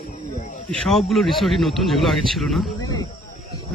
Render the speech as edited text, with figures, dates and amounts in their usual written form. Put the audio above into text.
এই সবগুলো রিসোর্টই নতুন, যেগুলো আগে ছিল না।